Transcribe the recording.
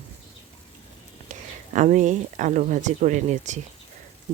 আমি আলু ভাজি করে নিয়েছি।